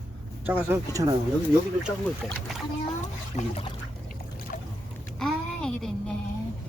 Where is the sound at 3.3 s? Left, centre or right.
Left.